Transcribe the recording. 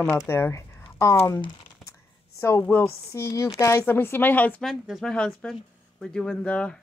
Out there. So we'll see you guys. Let me see my husband. There's my husband. We're doing the.